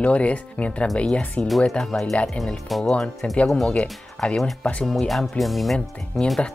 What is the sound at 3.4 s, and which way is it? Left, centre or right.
Speech, centre.